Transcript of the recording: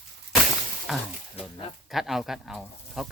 อ้าวหล่นแล้วคัดเอาคัดเอาเขา